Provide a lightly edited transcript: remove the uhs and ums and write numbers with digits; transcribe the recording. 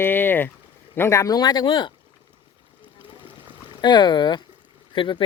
น้องดำลงมาจากมือ เออ ขึ้นไป